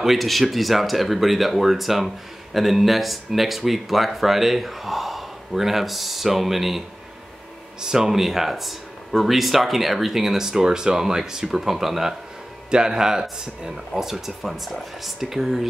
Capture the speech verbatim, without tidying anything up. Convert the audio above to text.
Wait to ship these out to everybody that ordered some. And then next, next week, Black Friday, oh, we're gonna have so many, so many hats. We're restocking everything in the store, so I'm like super pumped on that. Dad hats and all sorts of fun stuff. Stickers.